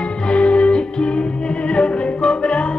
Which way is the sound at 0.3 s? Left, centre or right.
Left.